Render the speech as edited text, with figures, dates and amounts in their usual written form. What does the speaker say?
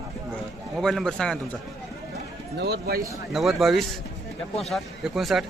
बरं, mobile number सांगा ना तुमचा. 9022. 9022. 59. 59.